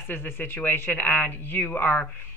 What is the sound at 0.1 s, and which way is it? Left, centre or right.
A woman's voice, left.